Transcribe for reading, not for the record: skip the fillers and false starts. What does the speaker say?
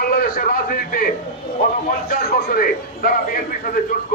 বাংলাদেশের রাজনীতিতে গত 50 বছরে তারা বিএনপির সাথে জোট।